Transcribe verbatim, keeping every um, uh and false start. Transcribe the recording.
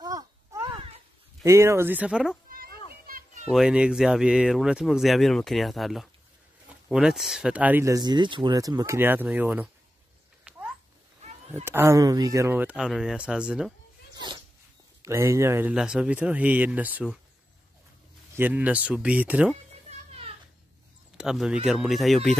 ይሄ ነው እዚህ ሰፈር ነው። ወይኔ እግዚአብሔር፣ እውነትም እግዚአብሔር ምክንያት አለው። እውነት ፈጣሪ ለዚህ ልጅ እውነትም ምክንያት ነው የሆነው። በጣም ነው የሚገርመው፣ በጣም ነው የሚያሳዝነው። ይሄኛው የሌላ ሰው ቤት ነው። ይሄ የነሱ የነሱ ቤት ነው። በጣም በሚገርም ሁኔታ የው ቤት።